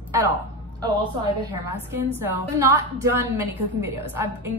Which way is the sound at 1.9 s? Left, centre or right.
Centre.